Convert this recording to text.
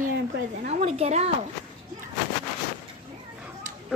Here in prison. I want to get out.